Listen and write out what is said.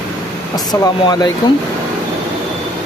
আসসালামু আলাইকুম।